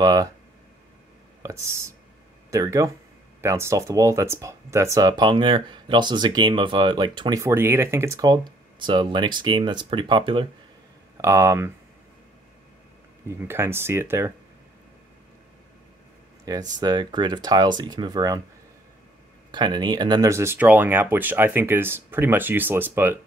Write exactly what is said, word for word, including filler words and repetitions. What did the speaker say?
Uh, let's, there we go. Bounced off the wall. That's that's uh, Pong there. It also is a game of uh, like twenty forty-eight, I think it's called. It's a Linux game that's pretty popular. Um, you can kind of see it there. Yeah, it's the grid of tiles that you can move around. Kind of neat. And then there's this drawing app, which I think is pretty much useless, but